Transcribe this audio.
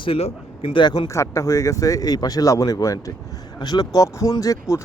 ছিল, কিন্তু এখন খাতটা হয়ে গেছে এই পাশে লাবণী পয়েন্টে। আসলে কখন যে কোথায়।